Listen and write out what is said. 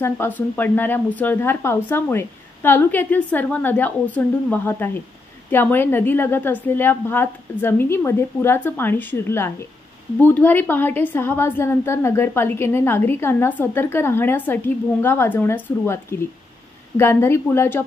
दिवसांपासून पडणाऱ्या मुसळधार पावसामुळे तालुक्यातील सर्व नद्या ओसंडून वाहत आहेत. त्यामुळे नदीलगत असलेल्या भात जमिनीमध्ये पुराचं पाणी शिरलं आहे. बुधवारी पहाटे 6 वाजल्यानंतर नगरपालिकेने नागरिकांना सतर्क राहण्यासाठी भोंगा वाजवण्यास सुरुवात केली. गांधारी पुलाच्या.